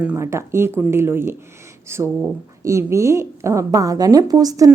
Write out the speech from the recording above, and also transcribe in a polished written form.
అనమాట ఈ కుండీలోయి. సో ఇవి బాగానే పూస్తున్నాయి.